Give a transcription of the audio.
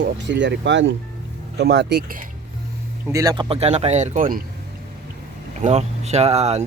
Auxiliary fan, automatic. Hindi lang kapag ka naka-aircon. No, siya.